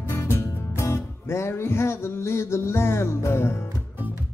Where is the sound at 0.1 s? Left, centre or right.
Left.